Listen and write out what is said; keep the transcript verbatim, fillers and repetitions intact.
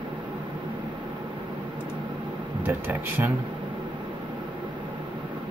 Detection.